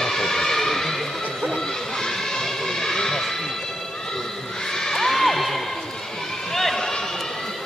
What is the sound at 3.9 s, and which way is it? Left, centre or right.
Children shouting, centre.